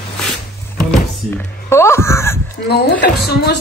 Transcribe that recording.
Ну, не всі. Ну, так що можна.